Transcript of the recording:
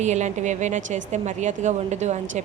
ఇలాంటివి ఏవైనా చేస్తే మర్యాదగా ఉండదు అని చెప్పి.